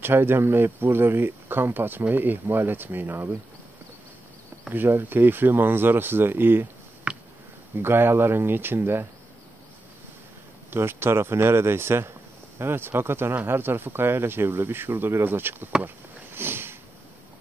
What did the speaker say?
Çay demleyip burada bir kamp atmayı ihmal etmeyin abi. Güzel, keyifli, manzarası da iyi. Gayaların içinde. Dört tarafı neredeyse. Evet, hakikaten ha, her tarafı kayayla çevrili. Bir şurada biraz açıklık var.